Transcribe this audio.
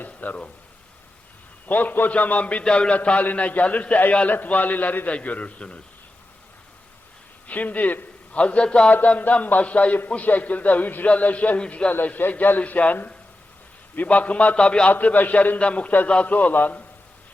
İster o. Koskocaman bir devlet haline gelirse eyalet valileri de görürsünüz. Şimdi Hz. Adem'den başlayıp bu şekilde hücreleşe hücreleşe gelişen, bir bakıma tabiatı beşerinde muktezası olan,